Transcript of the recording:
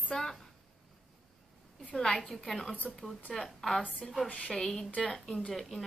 If you like, you can also put a silver shade in the inner.